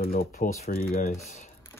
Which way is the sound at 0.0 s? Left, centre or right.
Left.